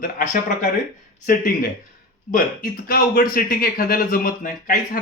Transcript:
तर अशा प्रकारे सेटिंग आहे. बरं, इतका अवघड सेटिंग एखाद्याला जमत नाही, काहीच.